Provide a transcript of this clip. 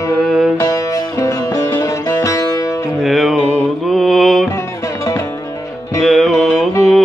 Ne olur, ne olur.